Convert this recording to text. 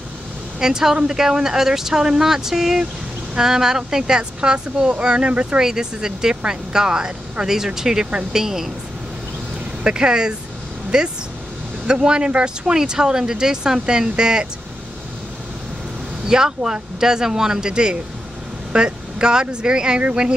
and told him to go and the others told him not to. I don't think that's possible. Or number three, this is a different God, or these are two different beings. Because the one in verse 20 told him to do something that Yahweh doesn't want him to do. But God was very angry when he